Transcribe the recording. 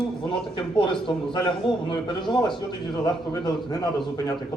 Воно таким пористом залягло, воно і переживалось, його тоді вже легко видалити, не треба зупиняти.